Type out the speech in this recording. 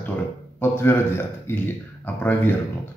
Которые подтвердят или опровергнут.